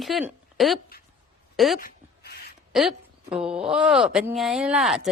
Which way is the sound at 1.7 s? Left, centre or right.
Left.